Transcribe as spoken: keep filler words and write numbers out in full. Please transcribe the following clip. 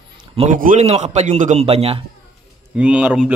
Magugulang na makapal yung gagamba niya. Yung mga Romblon.